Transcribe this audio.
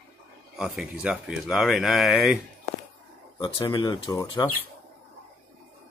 I think he's happy as Larry now. I'll turn my little torch off.